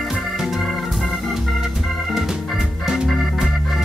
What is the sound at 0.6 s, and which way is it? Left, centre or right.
Organ, centre.